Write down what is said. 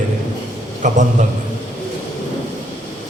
കബന്ധങ്ങൾ.